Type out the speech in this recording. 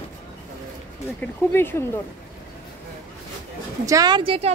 দেখেন খুবই সুন্দর, যার যেটা।